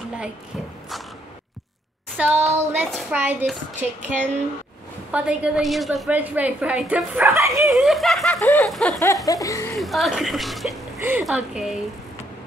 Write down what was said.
Like it. So let's fry this chicken. But I'm gonna use a French fry to fry it. Okay. Okay.